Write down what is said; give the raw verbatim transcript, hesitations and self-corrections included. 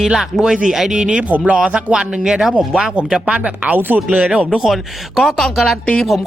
หลักด้วยสิ ไอ ดี นี้ผมรอสักวันหนึ่งเนี่ยถ้าผมว่างผมจะปั้นแบบเอาสุดเลยนะผมทุกคน ก็กล่องการันตีผม